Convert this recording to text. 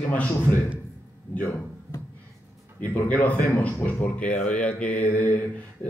Que más sufre? Yo. ¿Y por qué lo hacemos? Pues porque habría que